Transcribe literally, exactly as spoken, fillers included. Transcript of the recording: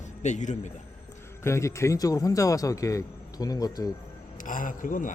네, 유료입니다. 그냥 이렇게 개인적으로 혼자 와서 이렇게 도는 것도. 아, 그거는.